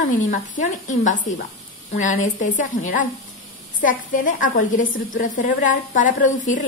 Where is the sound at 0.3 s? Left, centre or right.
Left.